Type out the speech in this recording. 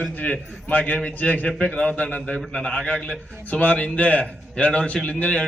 గురించి మాకేమి ఇచ్చే చెప్పేకి రావద్దండి ಅಂತ ಹೇಳ್ಬಿಟ್ಟು ನಾನು ಆಗಾಗಲೇ ಸುಮಾರು ಹಿಂದೆ 2 ವರ್ಷಗಳ ಹಿಂದೆ.